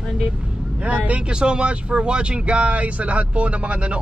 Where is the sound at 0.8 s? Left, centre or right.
Right.